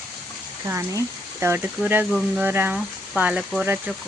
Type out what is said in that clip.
కానీ తోటకూర, గోంగూర, పాలకూర, చుక్క.